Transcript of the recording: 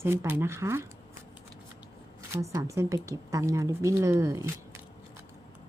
เส้นไปนะคะ เอา3เส้นไปเก็บตามแนวริบบิ้นเลย